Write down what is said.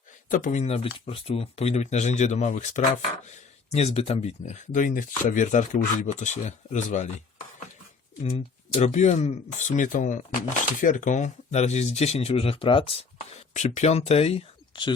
To powinno być po prostu, powinno być narzędzie do małych spraw, niezbyt ambitnych. Do innych trzeba wiertarkę użyć, bo to się rozwali. Robiłem w sumie tą szlifierką na razie z 10 różnych prac. Przy piątej czy